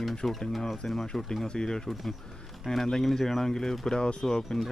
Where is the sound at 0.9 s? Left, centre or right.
Left.